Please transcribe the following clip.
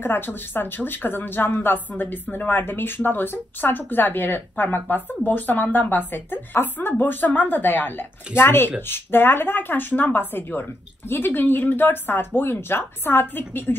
Kadar çalışırsan çalış, kazanacağının da aslında bir sınırı var demeyi şundan dolayı, sen çok güzel bir yere parmak bastın. Boş zamandan bahsettin. Aslında boş zaman da değerli. Kesinlikle. Yani değerli derken şundan bahsediyorum. 7 gün 24 saat boyunca saatlik bir ücret